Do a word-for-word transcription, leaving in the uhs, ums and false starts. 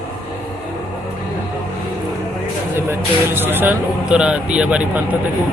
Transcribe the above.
যে metro rail station Uttara Diabari Pantha থেকে।